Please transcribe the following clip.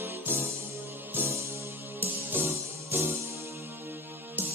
(no speech)